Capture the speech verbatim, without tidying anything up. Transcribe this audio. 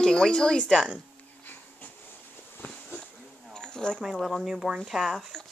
Wait till he's done. You like my little newborn calf.